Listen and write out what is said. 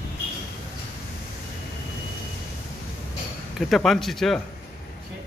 କେତେ ପାଞ୍ଚ?